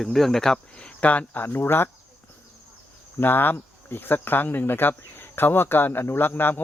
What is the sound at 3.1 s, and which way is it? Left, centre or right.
Speech, left.